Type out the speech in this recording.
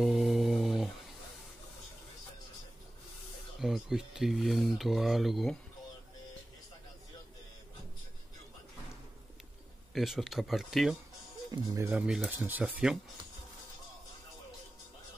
Aquí estoy viendo algo. Eso está partido. Me da a mí la sensación.